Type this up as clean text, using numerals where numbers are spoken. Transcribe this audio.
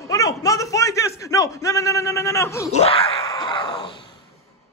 Oh no, not the flying disc! No, no, no, no, no, no, no, no, no!